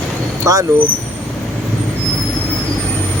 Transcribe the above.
Talo.